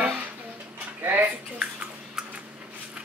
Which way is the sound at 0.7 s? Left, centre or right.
Right.